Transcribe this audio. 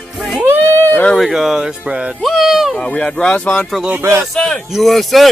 Woo! There we go. There's Brad. Woo! We had Razvan for a little bit. USA! USA!